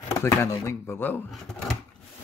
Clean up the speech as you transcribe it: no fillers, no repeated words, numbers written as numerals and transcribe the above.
Click on the link below.